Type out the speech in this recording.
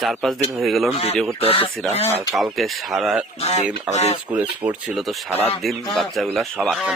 4-5 দিন হয়ে গেল ভিডিও করতে পারতেছি না। আর কালকে সারা দিন আমাদের স্কুলে স্পোর্টস ছিল, তো সারা দিন বাচ্চাগুলা সব আটকানো।